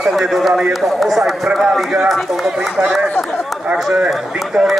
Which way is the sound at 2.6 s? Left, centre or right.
Right.